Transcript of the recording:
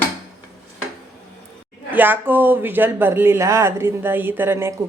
ಯಾಕೋ ವಿಜಲ್ ಬರಲಿಲ್ಲ, ಅದರಿಂದ ಈ ಥರನೇ.